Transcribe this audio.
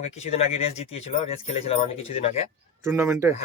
আমাকে কিছুদিন আগে রেস জিতিয়েছিল, রেস খেলেছিলাম আমি কিছুদিন আগে টুর্নামেন্টে।